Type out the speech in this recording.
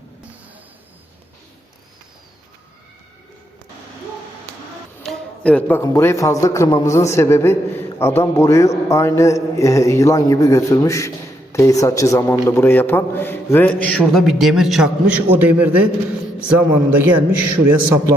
Evet, bakın burayı fazla kırmamızın sebebi adam boruyu aynı yılan gibi götürmüş. Tesisatçı zamanında burayı yapan ve şurada bir demir çakmış. O demir de zamanında gelmiş şuraya saplanmış.